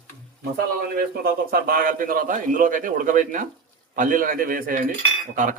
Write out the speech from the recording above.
మసాలాలన్నీ వేసుకున్న తర్వాత ఒకసారి బాగా కలిపిన తర్వాత ఇందులోకి అయితే ఉడకబెట్టిన పల్లీలను అయితే వేసేయండి. ఒక అర.